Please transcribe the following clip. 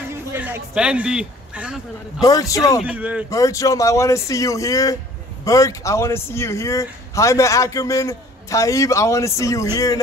Bendy. I don't know if we're allowed to Bertram, I want to see you here. Burke, I want to see you here. Jaime Ackerman, Taib, I want to see you here.